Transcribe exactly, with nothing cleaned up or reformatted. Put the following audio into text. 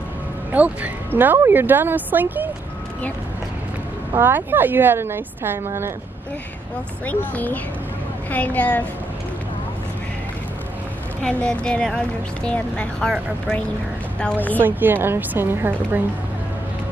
Nope. No, you're done with Slinky? Yep. Well, I thought you had a nice time on it. Well, Slinky kind of, kind of didn't understand my heart or brain or belly. Slinky didn't understand your heart or brain.